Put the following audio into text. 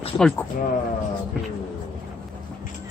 아이고. 하나, 둘.